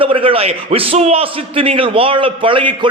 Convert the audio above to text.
விசுவாசித்து நீங்கள் வாழ பழகிக்.